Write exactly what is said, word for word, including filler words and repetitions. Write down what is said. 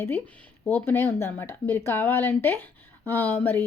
Open అయి ఉందన్నమాట. మీరు కావాలంటే మరి.